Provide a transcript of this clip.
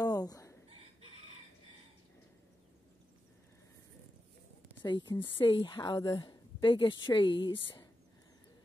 All. So you can see how the bigger trees